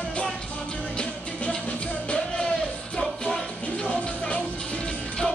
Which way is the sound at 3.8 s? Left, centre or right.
Left.